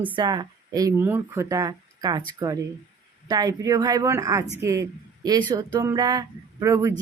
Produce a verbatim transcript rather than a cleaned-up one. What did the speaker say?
হিংসা, এই মূর্খতা কাজ করে। তাই প্রিয় ভাই বোন, আজকে এসো তোমরা প্রভু।